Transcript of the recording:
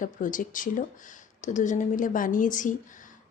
Project ছিল, তো দুজনে মিলে বানিয়েছি।